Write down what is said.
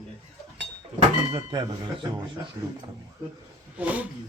І за тебе, за цього шлюпка. По груді.